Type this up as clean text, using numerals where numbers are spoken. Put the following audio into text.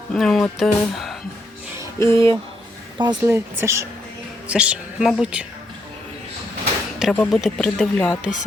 От, і пазли, це ж, мабуть, треба буде придивлятися.